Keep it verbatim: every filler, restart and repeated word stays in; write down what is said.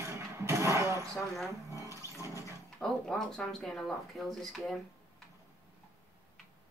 I'll help Sam now. Oh wow, Sam's getting a lot of kills this game.